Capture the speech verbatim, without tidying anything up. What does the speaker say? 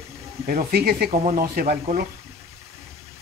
Pero fíjese cómo no se va el color.